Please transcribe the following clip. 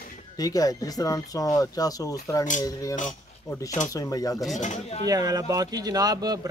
ٹھیک ہے، جس طرح تساں چاہسو اس طرح نی اے جیڑی ہے نا، او ڈشاں تساں مہیا کرسن۔ یہ گل ہے۔ باقی جناب۔